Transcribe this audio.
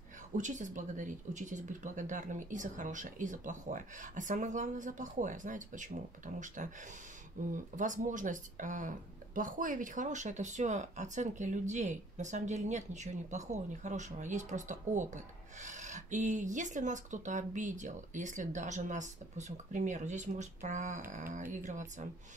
Учитесь благодарить, учитесь быть благодарными и за хорошее, и за плохое. А самое главное за плохое. Знаете почему? Потому что возможность... Плохое ведь хорошее, это все оценки людей. На самом деле нет ничего ни плохого, ни хорошего. Есть просто опыт. И если нас кто-то обидел, если даже нас, допустим, к примеру, здесь может проигрываться.